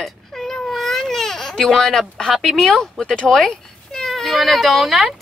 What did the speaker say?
I don't want it. Do you want a Happy Meal with the toy? No. Do you want a donut?